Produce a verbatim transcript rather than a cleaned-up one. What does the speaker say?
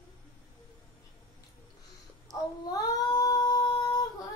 الله.